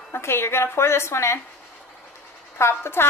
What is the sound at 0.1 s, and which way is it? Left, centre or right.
A woman's voice, left.